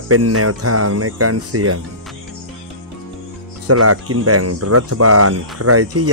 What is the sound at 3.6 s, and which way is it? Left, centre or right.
Speech, right.